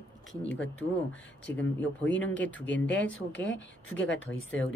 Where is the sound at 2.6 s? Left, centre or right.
Left.